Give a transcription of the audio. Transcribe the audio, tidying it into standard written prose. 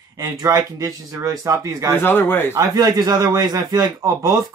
and dry conditions to really stop these guys. There's other ways. I feel like there's other ways, and I feel like both